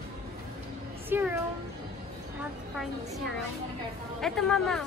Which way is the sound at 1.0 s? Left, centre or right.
Centre.